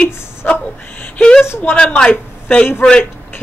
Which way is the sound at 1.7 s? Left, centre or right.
Centre.